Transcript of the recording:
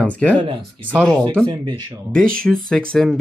Итальянский. Сары алтын. 585, ооба. 580.